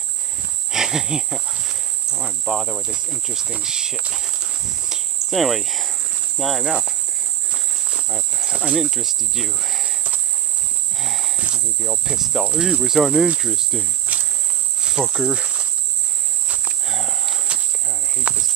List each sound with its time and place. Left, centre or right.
0.7 s speech: centre
1.6 s a sound: centre
2.2 s speech: centre
4.1 s cricket: centre
6.6 s speech: centre
7.5 s a sound: centre
8.5 s speech: centre
11.0 s a sound: centre
11.3 s cricket: right
11.8 s speech: centre
14.1 s cricket: right
14.8 s insect: centre
16.8 s a sound: centre
18.3 s cricket: right